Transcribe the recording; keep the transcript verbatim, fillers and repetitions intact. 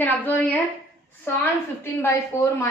Can observe here, solve fifteen by four.